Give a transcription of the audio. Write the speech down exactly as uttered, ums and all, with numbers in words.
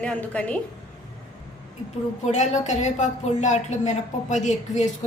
అందుకని. ఇప్పుడు పొడాల్లో కరివేపాకు పొడిలో అట్లా మినప్పప్పు అది ఎక్కువ వేసుకొని.